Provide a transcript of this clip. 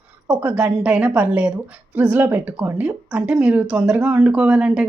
ఒక గంట అయినా పర్లేదు, ఫ్రిడ్జ్లో పెట్టుకోండి. అంటే మీరు తొందరగా వండుకోవాలంటే.